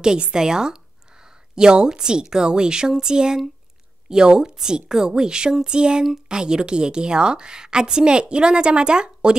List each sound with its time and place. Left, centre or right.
0.3 s a woman's voice: centre